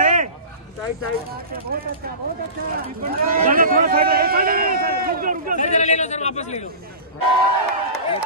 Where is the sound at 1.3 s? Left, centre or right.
Right.